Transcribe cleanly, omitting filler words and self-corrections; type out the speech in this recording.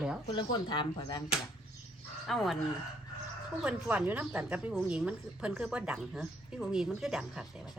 แล้ว คนละคนถามข่อยบางเทื่อ เอ้าอัน ผู้เพิ่นฟ้อนอยู่นำกันกับพี่อุ๋งอิ๋งมันคือเพิ่นคือบ่ดังเหรอพี่อุ๋งอิ๋งมันคือดังคักแต่ว่า